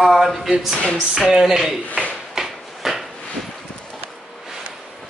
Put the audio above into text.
It's insanity.